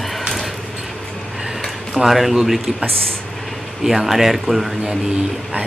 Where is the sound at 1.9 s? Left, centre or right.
Centre.